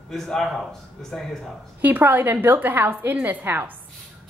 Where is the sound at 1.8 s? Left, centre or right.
Right.